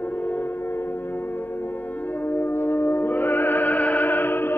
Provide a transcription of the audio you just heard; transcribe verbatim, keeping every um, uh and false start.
(no speech)